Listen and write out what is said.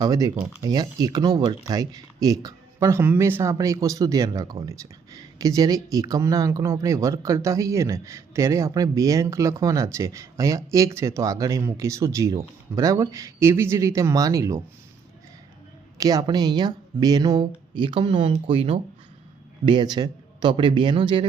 હવે દેખો, અહીંયા એકનો વર્ગ થાય એક. પણ હંમેશા આપણે એક વસ્તુ ધ્યાન રાખવાની છે કે જ્યારે એકમના અંકનો આપણે વર્ગ કરતા હોઈએ ને, ત્યારે આપણે બે અંક લખવાના જ છે. અહીંયા એક છે તો આગળ અહીં મૂકીશું 0, બરાબર? એવી જ રીતે માની લો કે આપણે અહીંયા બેનો એકમનો અંક કોઈનો 2 છે, તો આપણે બેનો જ્યારે